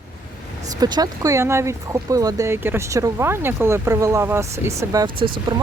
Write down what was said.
Спочатку я навіть вхопила деякі розчарування, коли привела вас і себе в цей супермаркет.